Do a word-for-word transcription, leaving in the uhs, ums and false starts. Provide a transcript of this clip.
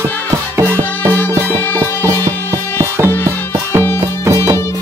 (no speech)